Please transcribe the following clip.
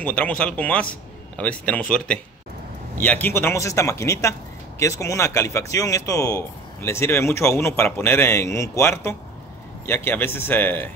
Encontramos algo más, a ver si tenemos suerte. Y aquí encontramos esta maquinita, que es como una calefacción. Esto le sirve mucho a uno para poner en un cuarto, ya que a veces